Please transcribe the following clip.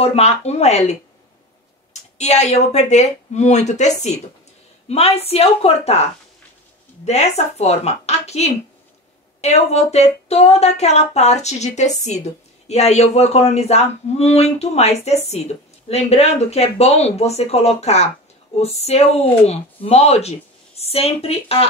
Formar um L. E aí eu vou perder muito tecido. Mas se eu cortar dessa forma aqui, eu vou ter toda aquela parte de tecido. E aí eu vou economizar muito mais tecido. Lembrando que é bom você colocar o seu molde sempre a